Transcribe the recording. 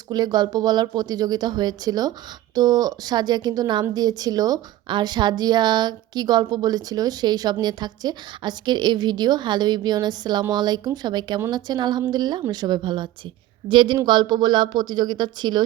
স্কুলে গল্প বলার প্রতিযোগিতা হয়েছিল, তো সাজিয়া কিন্তু নাম দিয়েছিল। আর সাজিয়া কি গল্প বলেছিল সেই সব নিয়ে থাকছে আজকের এই video. Hello everyone, আসসালামু আলাইকুম। সবাই কেমন আছেন? আলহামদুলিল্লাহ আমরা সবাই ভালো আছি। যেদিন গল্প বলা প্রতিযোগিতা ছিল।